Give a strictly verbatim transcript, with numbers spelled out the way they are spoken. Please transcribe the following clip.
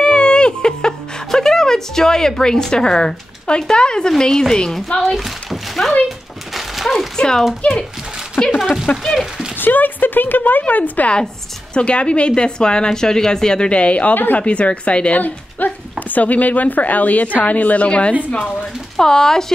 Look at how much joy it brings to her. Like, that is amazing. Molly, Molly, Molly, get So it, get it, get it, Molly, get it. She likes the pink and white ones best. So Gabby made this one. I showed you guys the other day. All the Ellie. puppies are excited. Ellie, look. Sophie made one for Ellie, a tiny little one. She got a small one. Aw, she